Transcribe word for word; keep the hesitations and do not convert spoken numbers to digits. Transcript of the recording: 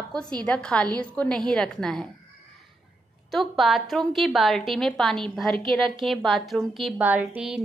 आपको सीधा खाली उसको नहीं रखना है। तो बाथरूम की बाल्टी में पानी भर के रखें। बाथरूम की बाल्टी।